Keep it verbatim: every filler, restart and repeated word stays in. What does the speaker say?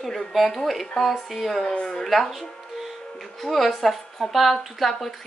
Le bandeau est pas assez euh, large. Du coup, euh, ça prend pas toute la poitrine.